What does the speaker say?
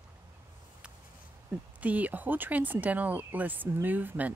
The whole Transcendentalist movement